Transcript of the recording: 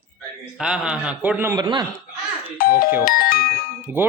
हाँ, code number ना? Okay okay, ठीक है। गोड.